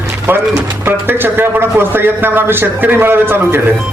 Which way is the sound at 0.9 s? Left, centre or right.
Right.